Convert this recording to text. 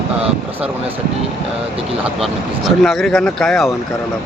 प्रसार होण्यासाठी देखील हातभार नक्कीच सर, लागेल. नागरिकांना काय आवाहन करायला?